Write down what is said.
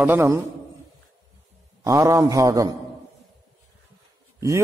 പഠനം ആറാം ഭാഗം. ഈ.